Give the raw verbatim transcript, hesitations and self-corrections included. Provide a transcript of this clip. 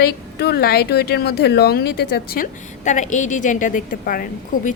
একটু লাইট ওয়েটের মধ্যে লং নিতে চাচ্ছেন, তারা এই ডিজাইনটা দেখতে পারেন, খুবই।